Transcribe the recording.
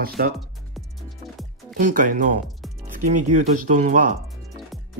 ました。今回の月見牛とじ丼は。